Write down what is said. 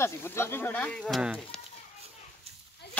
বুঝছো বিষয়টা? হ্যাঁ।